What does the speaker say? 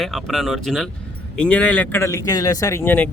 Apron original. Engine oil ఎక్కడ leakage లేదు sir. Engine.